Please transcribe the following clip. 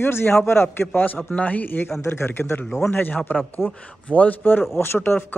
viewers, यहाँ पर आपके पास अपना ही एक अंदर घर के अंदर लॉन है, जहाँ पर आपको वॉल्स पर ऑस्ट्रोटर्फ का